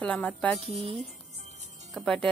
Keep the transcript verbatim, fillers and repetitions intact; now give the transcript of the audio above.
Selamat pagi kepada